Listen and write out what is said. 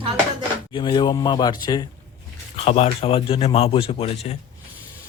মেজো আম্মা বাড়ছে খাবার সবার জন্য, মা বসে পড়েছে।